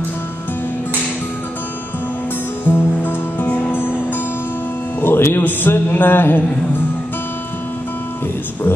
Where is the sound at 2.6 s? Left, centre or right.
Left.